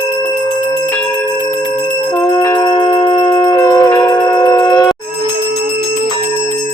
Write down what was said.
(no speech)